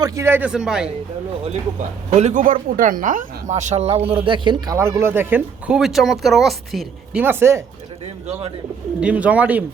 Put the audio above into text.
কি যাইতেছেন ভাই? এটা হলো হলিকুপা। হলিকুপার পুটার না? মাশাআল্লাহ বন্ধুরা দেখেন কালারগুলো দেখেন, খুবই চমৎকার অস্থির। ডিম আছে? এটা ডিম জমা ডিম। ডিম জমা ডিম।